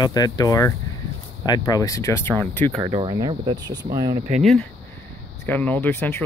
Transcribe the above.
Out that door, I'd probably suggest throwing a two-car door in there, but that's just my own opinion. It's got an older central